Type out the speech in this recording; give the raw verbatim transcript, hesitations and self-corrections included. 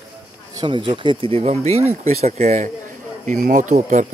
Sono i giochetti dei bambini, questa che è in moto per